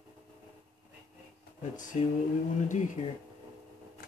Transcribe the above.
Let's see what we want to do here.